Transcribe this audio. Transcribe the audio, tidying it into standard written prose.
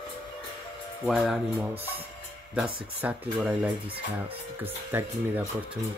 Wild animals. That's exactly what I like this house, because that gives me the opportunity.